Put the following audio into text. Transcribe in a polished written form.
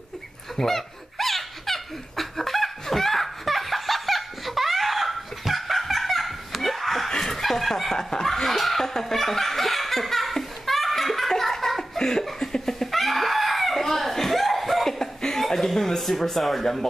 What? What? I gave him a super sour gumball.